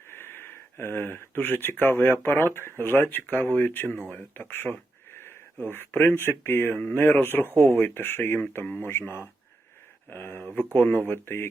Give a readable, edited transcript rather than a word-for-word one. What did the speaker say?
Дуже цікавий апарат за цікавою ціною. Так що, в принципі, не розраховуйте, що їм там можна виконувати.